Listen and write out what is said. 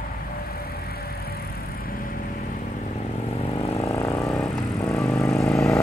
(no speech)